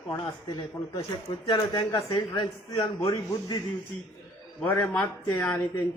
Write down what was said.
कोण आसतले, पूण तशें करचें न्हू. तांकां सेंट फ्रांसिसान बरी बुद्धी दिवची, बरें मागचें आनी तेंचे.